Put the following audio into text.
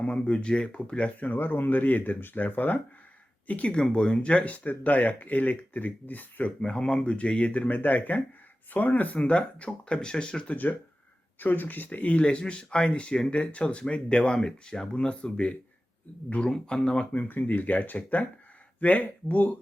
Hamam böceği popülasyonu var. Onları yedirmişler falan. 2 gün boyunca işte dayak, elektrik, diş sökme, hamam böceği yedirme derken sonrasında çok tabii şaşırtıcı, çocuk işte iyileşmiş, aynı iş yerinde çalışmaya devam etmiş. Yani bu nasıl bir durum anlamak mümkün değil gerçekten. Ve bu